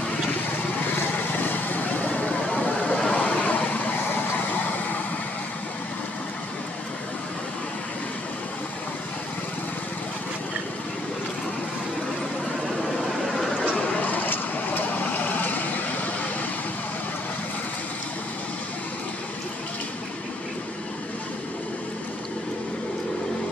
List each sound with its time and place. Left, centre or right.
0.8 s vehicle: left
2.4 s a sound: left
3.0 s vehicle: left
4.1 s vehicle: left
14.0 s vehicle: left